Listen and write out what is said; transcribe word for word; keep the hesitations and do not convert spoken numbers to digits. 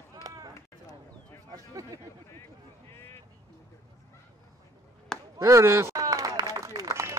There it is.